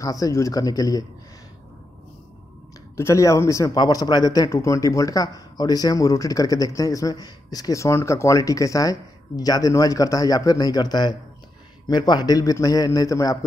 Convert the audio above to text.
हाथ से यूज करने के लिए। तो चलिए अब हम इसमें पावर सप्लाई देते हैं 220 वोल्ट का और इसे हम रोटेट करके देखते हैं इसमें इसके साउंड का क्वालिटी कैसा है, ज़्यादा नॉइज करता है या फिर नहीं करता है। मेरे पास ड्रिल बिट नहीं है, नहीं तो मैं आपको।